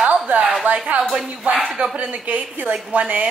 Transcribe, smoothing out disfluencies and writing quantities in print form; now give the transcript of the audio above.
Well, though, like how when you went to go put in the gate, he like went in.